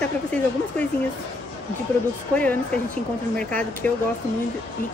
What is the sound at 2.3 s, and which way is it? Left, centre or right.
Speech, centre.